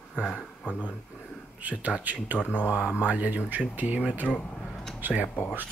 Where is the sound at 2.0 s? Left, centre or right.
Right.